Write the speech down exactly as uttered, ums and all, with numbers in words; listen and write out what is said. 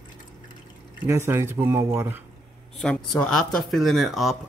Yes, I need to put more water. So, so after filling it up,